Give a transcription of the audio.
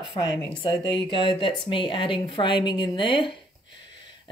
Framing. So there you go, that's me adding framing in there.